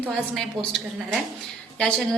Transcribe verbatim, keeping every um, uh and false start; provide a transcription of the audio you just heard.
तो आज नाही पोस्ट करणार आहे. या चॅनल.